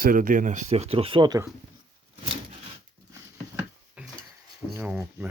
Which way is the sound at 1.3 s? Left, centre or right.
Right.